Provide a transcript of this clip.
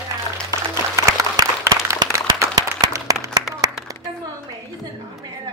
Con cảm ơn mẹ với xin lỗi mẹ là.